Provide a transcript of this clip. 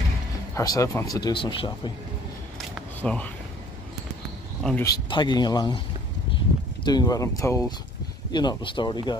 Herself wants to do some shopping. So I'm just tagging along, doing what I'm told. You know the story, guys.